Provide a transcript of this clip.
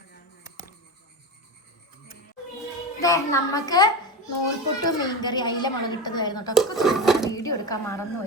നമുക്ക് നൂൽപുട്ടും മീൻകറി അയില മുളകിട്ടതായിരുന്നു കേട്ടോ. ഒക്കെ വീഡിയോ എടുക്കാൻ മറന്നുപോയി.